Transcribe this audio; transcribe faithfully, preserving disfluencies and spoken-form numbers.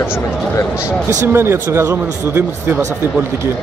Με την κυβέρνηση. Τι σημαίνει για τους εργαζόμενους του Δήμου της Θήβας αυτή η πολιτική;